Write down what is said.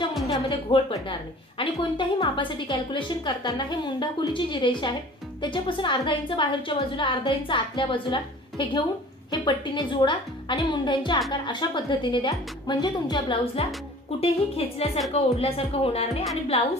मुंढ्यामध्ये घोळ पडणार नाही. आणि कोणत्याही मापासाठी कॅल्क्युलेशन करताना हे मुंढाकुलीची जी रेष आहे त्याच्यापासून अर्धा इंच बाहेरच्या बाजूला, अर्धा इंच आतल्या बाजूला हे घेऊन हे पट्टीने जोडा आणि मुंढ्यांचे आकार अशा पद्धतीने द्या, म्हणजे तुमच्या ब्लाऊजला कुठेही खेचल्यासारखं ओढल्यासारखं होणार नाही आणि ब्लाऊज.